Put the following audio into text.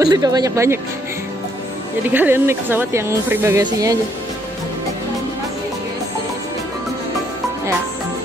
Untuk gak banyak-banyak. Jadi kalian naik pesawat yang free bagasinya aja. Ya.